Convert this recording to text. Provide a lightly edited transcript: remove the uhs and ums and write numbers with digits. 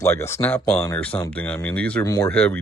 like a Snap-on or something. I mean, these are more heavy